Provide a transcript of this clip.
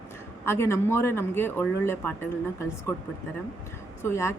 ಹಾಗೆ ನಮ್ಮವರೇ ನಮಗೆ ಒಳ್ಳೊಳ್ಳೆ ಪಾಠಗಳನ್ನ ಕಲಿಸ್ಕೊಟ್ಬಿಡ್ತಾರೆ. ಸೊ ಯಾಕೆ.